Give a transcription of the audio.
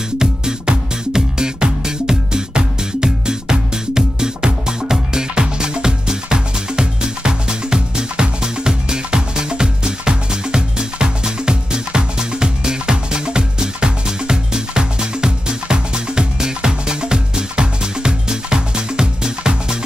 (no speech)